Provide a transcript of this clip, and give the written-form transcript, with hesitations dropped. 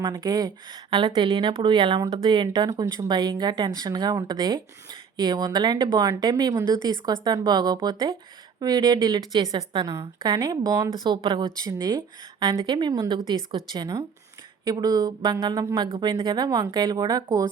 మనకి. అలా తెలియనప్పుడు ఎలా ఉంటుందో ఏంటో అని కొంచెం భయంగా, టెన్షన్గా ఉంటుంది. ఏముందిలేండి, బాగుంటే మీ ముందుకు తీసుకొస్తాను, బాగోపోతే వీడియో డిలీట్ చేసేస్తాను. కానీ బాగుంది, సూపర్గా వచ్చింది. అందుకే మీ ముందుకు తీసుకొచ్చాను. ఇప్పుడు బంగాళదుంప మగ్గిపోయింది కదా, వంకాయలు కూడా కోసి.